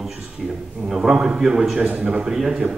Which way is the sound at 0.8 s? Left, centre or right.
Centre.